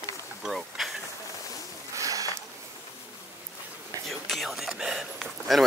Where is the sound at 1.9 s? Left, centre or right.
Right.